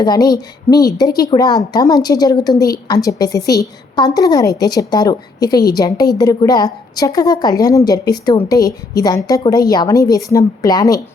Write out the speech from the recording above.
కానీ మీ ఇద్దరికీ కూడా అంతా మంచి జరుగుతుంది అని చెప్పేసి పంతులు గారైతే చెప్తారు. ఇక ఈ జంట ఇద్దరు కూడా చక్కగా కళ్యాణం జరిపిస్తూ ఉంటే ఇదంతా కూడా యవని వేసిన ప్లానే.